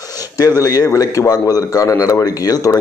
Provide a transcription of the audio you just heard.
தேர்தலையே விலைக்கு வாங்குவதற்கான நடவடிக்கையில் தொடங்கி.